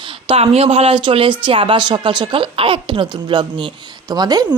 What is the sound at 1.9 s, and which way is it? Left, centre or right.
Speech, right.